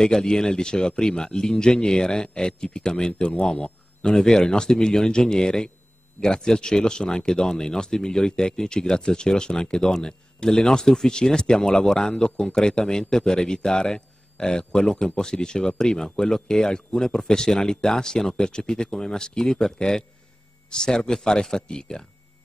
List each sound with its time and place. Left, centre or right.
0.0 s a man's voice: left
4.0 s speech: left